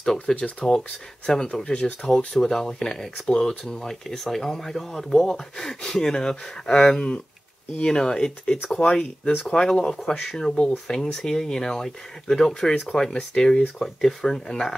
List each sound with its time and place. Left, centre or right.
0.0 s speech: centre
9.6 s speech: left
10.9 s speech: centre